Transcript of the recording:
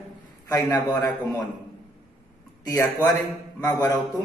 Jainabora komoni. Tia kware, ma gwara.